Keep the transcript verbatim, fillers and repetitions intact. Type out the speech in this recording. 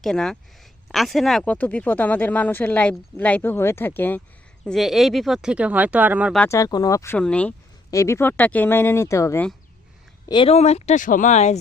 না আছে না কত বিপদ আমাদের মানুষের লাইফ লাইফে হয়ে থাকে যে এই বিপদ থেকে হয়তো আর আমার বাঁচার কোনো অপশন নেই, এই বিপদটাকে মেনে নিতে হবে। এরম একটা সময়।